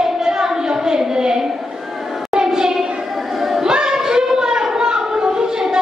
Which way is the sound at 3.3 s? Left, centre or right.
Centre.